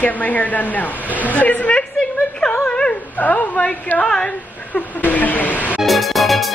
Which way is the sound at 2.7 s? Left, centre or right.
Left.